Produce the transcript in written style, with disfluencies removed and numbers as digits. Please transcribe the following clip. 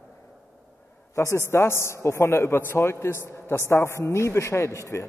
Das ist das, wovon er überzeugt ist, das darf nie beschädigt werden.